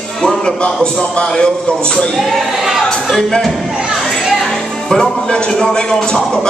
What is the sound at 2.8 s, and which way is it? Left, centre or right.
Speech, centre.